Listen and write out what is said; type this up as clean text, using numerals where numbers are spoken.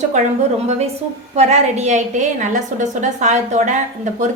குழம்பு ரொம்பவே சூப்பராக ரெடி ஆகிட்டு நல்லா சுட சுட சாதத்தோட இந்த பொரிச்ச.